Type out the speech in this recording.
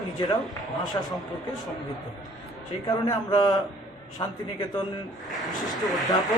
নিজেরাও ভাষা সম্পর্কে সমৃদ্ধ। সেই কারণে আমরা শান্তিনিকেতন বিশিষ্ট অধ্যাপক।